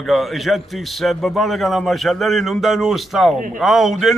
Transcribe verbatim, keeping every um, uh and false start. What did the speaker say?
E gente serve pare che la macelleria non dà uno stomaco. Ah,